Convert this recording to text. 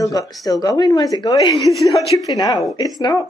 Still going. Where's it going? It's not dripping out. It's not.